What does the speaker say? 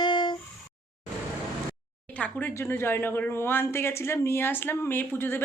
ঠাকুরের জন্য জয়নগরের মোয়া আনতে গেছিলাম, নিয়ে আসলাম। মেয়ে পুজো দেবে।